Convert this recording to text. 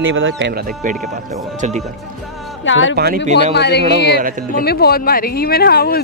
नहीं पता, कैमरा देख पेड़ के पास देखो, जल्दी कर। यार पानी पीना है मुझे, थोड़ा वो हो रहा है, जल्दी। मम्मी बहुत मारेगी, मैंने हाँ बोल।